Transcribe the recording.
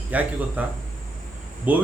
ಯಾಕೆ ಗೊತ್ತಾ?